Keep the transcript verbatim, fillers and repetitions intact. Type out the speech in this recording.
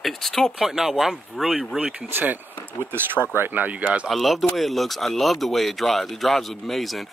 It's to a point now where I'm really, really content with this truck right now, you guys. I love the way it looks. I love the way it drives. It drives amazing.